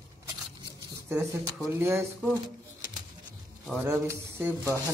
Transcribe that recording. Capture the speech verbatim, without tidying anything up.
इस तरह से खोल लिया इसको और अब इससे बाहर।